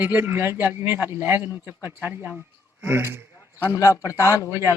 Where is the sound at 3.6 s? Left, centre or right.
Left.